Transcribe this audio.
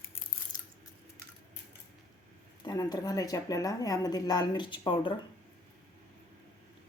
त्यानंतर घालायचे आपल्याला यामध्ये लाल मिरची पावडर.